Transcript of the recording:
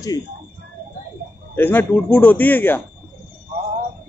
इसमें टूट फूट होती है क्या?